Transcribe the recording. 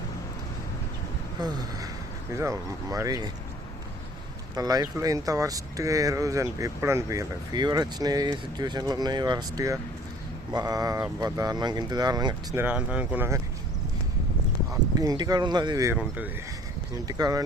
నిజం మరి నా లైఫ్లో ఇంత వర్స్ట్గా ఏ రోజు ఎప్పుడు అనిపించలేదు. ఫీవర్ వచ్చినాయి సిచ్యువేషన్లు ఉన్నాయి వరస్ట్గా, బాగా దారుణంగా ఇంత దారుణంగా వచ్చింది రా అని అనుకున్నా. కానీ ఇంటికాడ ఉన్నది వేరు ఉంటుంది. ఇంటికాడ.